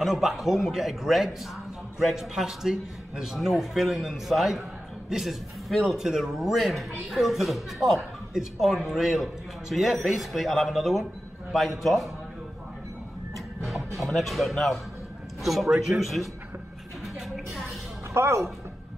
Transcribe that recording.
I know back home we'll get a Greggs pasty. There's no filling inside. This is filled to the rim, filled to the top. It's unreal. So yeah, basically I'll have another one by the top. I'm an expert now. Suck the Don't break it. juices. Oh!